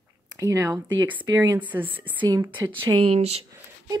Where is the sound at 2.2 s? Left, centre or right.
Right.